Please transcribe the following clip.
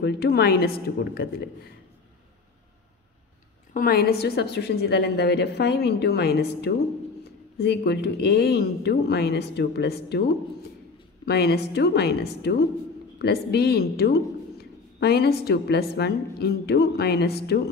Equal to -2 കൊടുക്കത്തിൽ. അപ്പോൾ -2 substitution ചെയ്താൽ എന്താ വരിക? 5 into -2 is equal to a into -2 plus 2 minus 2 minus 2 plus b into -2 plus 1 into -2.